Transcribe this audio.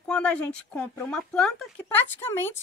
Quando a gente compra uma planta que praticamente